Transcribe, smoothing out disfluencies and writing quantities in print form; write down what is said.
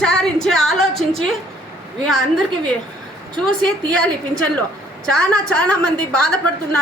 విచారించి ఆలోచించి అందరికీ చూసి తీయాలి పింఛన్లు. చాలా చాలా మంది బాధపడుతున్నారు.